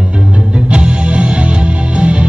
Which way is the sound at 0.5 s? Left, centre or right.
Right.